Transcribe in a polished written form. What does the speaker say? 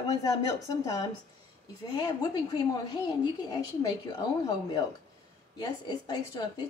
Runs out of milk sometimes. If you have whipping cream on hand, you can actually make your own whole milk. Yes, it's based on